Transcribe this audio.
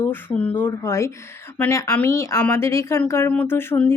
সুন্দর হয়। মানে আমি আমাদের এখানকার মতো সন্ধি।